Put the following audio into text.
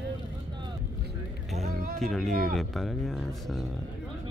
El tiro libre para Alianza.